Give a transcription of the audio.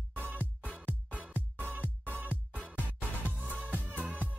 (no speech)